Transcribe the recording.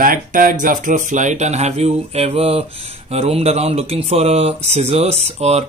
Bag tags after a flight, and have you ever roamed around looking for a scissors or